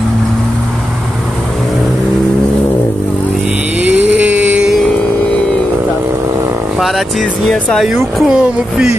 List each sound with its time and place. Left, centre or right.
3.8 s a sound: right
6.8 s speech: centre
8.3 s music: centre